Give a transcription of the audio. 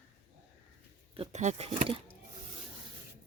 তো থাক এটা।